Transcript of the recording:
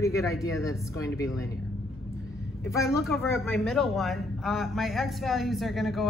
Pretty good idea that it's going to be linear. If I look over at my middle one, my x values are going to go